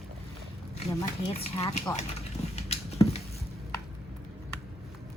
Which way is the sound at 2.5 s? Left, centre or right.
Centre.